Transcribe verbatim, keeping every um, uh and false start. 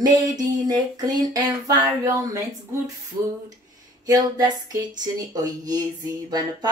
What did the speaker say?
Made in a clean environment, good food. Hilda's Kitchen, ɔyɛ edziban pa.